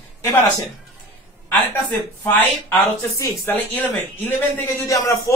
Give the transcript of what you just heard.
এবার আসেন আরেকটা আছে 5 আর হচ্ছে 6, তাহলে 11। 11 থেকে যদি আমরা 4